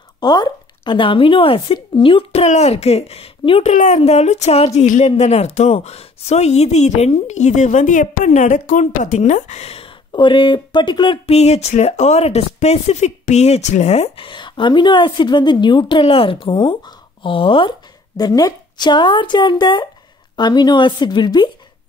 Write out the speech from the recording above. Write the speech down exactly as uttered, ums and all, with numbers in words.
R அந்த amino acid நியூட்ரலாக இருக்குது. நியூட்ரலாக இருந்தாலும் சார்ஜ் இல்லைன்னு தானே அர்த்தம். ஸோ இது ரெண்டு இது வந்து எப்போ நடக்கும்னு பார்த்தீங்கன்னா, ஒரு particular பிஹெச்சில் R at specific பிஹெச்சில் amino acid வந்து நியூட்ரலாக இருக்கும், or the net charge on the amino acid will be.